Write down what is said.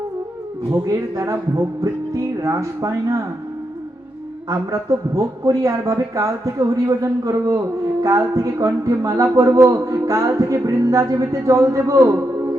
ভোগের দ্বারা ভোগবৃত্তি হ্রাস পায় না। আমরা তো ভোগ করি আর ভাবে কাল থেকে হরিভজন করব, কাল থেকে কণ্ঠে মালা পরব, কাল থেকে বৃন্দাদেবীতে জল দেব।